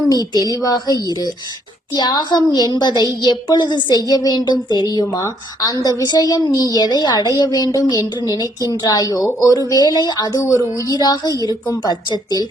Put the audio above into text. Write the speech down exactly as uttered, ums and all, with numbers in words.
நீ தெளிவாக இரு. தியாகம் என்பதை எப்பொழுது செய்ய வேண்டும் தெரியுமா? அந்த விஷயம் நீ எதை அடைய வேண்டும் என்று நினைக்கின்றாயோ, ஒருவேளை அது ஒரு உயிராக இருக்கும் பட்சத்தில்.